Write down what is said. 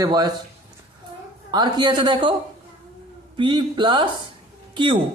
বয়স। আর কি আছে দেখো, P plus Q.